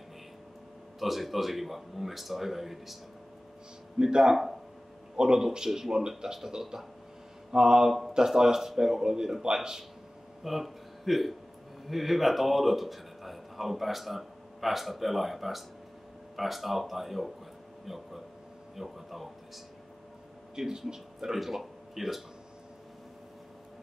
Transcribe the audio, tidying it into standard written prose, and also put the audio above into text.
Niin tosi, tosi kiva. Mun mielestä se on hyvä yhdistelmä. Mitä odotuksia sulla on nyt tästä ajasta PK35 paidassa? No, hyvät on odotukset, että haluan päästä pelaamaan ja päästä auttaa joukkueen tavoitteisiin. Kiitos Masa. Tervetuloa. Kiitos paljon.